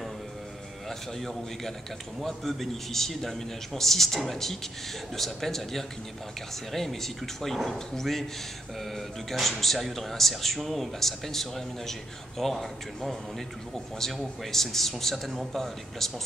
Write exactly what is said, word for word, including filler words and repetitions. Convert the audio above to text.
Euh, inférieur ou égal à quatre mois peut bénéficier d'un aménagement systématique de sa peine, c'est-à-dire qu'il n'est pas incarcéré, mais si toutefois il peut prouver euh, de gages sérieux de réinsertion, bah, sa peine serait aménagée. Or, actuellement, on en est toujours au point zéro, quoi. Et ce ne sont certainement pas les placements